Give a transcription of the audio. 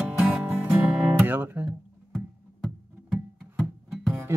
The elephant.